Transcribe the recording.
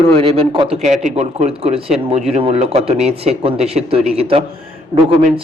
হয়ে নেবেন কত ক্যারেটে গোল্ড খরিদ করেছেন, মজুরি মূল্য কত নিয়েছে, কোন দেশের তৈরিকৃত, ডকুমেন্টস।